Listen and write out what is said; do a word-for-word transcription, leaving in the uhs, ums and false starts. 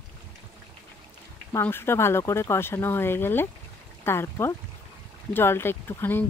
মাংসটা ভালো করে কষানো হয়ে গেলে তারপর জলটা একটুখানি।